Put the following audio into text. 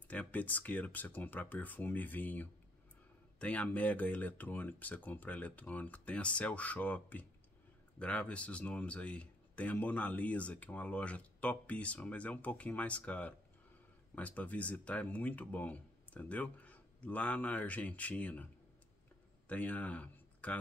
Tem a Petisqueira para você comprar perfume e vinho. Tem a Mega Eletrônico para você comprar eletrônico. Tem a Cell Shop. Grava esses nomes aí. Tem a Mona Lisa, que é uma loja topíssima, mas é um pouquinho mais caro. Mas para visitar é muito bom, entendeu? Lá na Argentina tem a